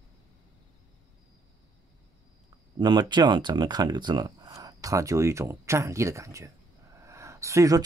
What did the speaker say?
那么这样咱们看这个字呢，它就有一种站立的感觉。所以说。